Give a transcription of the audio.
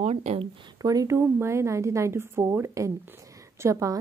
Born on 22 May 1994 in Japan.